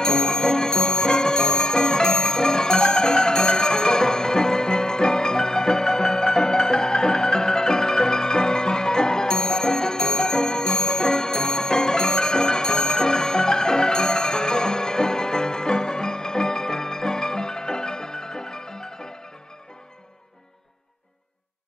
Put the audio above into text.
(no speech)